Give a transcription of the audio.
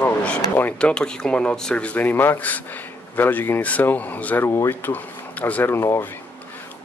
Hoje. Bom, então tô aqui com o manual de serviço da NMAX, vela de ignição 08 a 09.